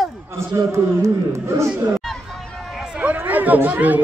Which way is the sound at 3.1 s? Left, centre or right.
Right.